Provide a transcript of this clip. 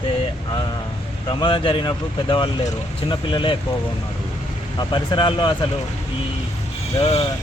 అయితే ఆ ప్రమాదం జరిగినప్పుడు పెద్దవాళ్ళు లేరు, చిన్నపిల్లలే ఎక్కువగా ఉన్నారు. ఆ పరిసరాల్లో అసలు ఈ.